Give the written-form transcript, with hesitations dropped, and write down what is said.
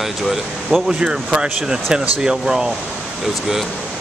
I enjoyed it. What was your impression of Tennessee overall? It was good.